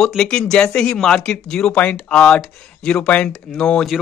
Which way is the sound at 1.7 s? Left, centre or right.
Left.